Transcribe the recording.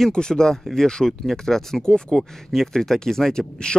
Сюда вешают, некоторые оцинковку, некоторые такие, знаете,